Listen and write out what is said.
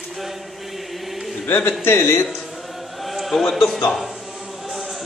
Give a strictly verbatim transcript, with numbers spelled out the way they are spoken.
الباب الثالث هو الضفدع.